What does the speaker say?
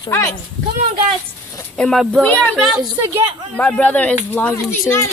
All right, come on, guys. And my brother is vlogging too.